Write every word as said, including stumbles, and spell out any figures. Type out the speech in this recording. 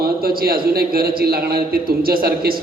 महत्त्वाची अजून एक गरज जी लागणार आहे ते तुमच्यासारखे.